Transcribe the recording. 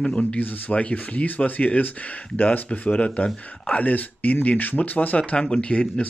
Und dieses weiche Vlies, was hier ist, das befördert dann alles in den Schmutzwassertank. Und hier hinten ist